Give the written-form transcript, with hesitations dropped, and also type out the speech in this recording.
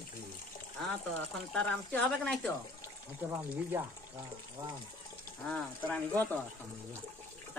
হ্যাঁ, তো এখন তার রামতে হবে কি নাই তো? রাঁধবি যা, রাম। হ্যাঁ, তো রাঁধব তো এখন।